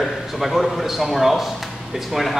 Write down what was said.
So if I go to put it somewhere else, it's going to have